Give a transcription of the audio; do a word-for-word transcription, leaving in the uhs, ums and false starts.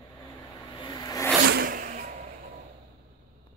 (no speech)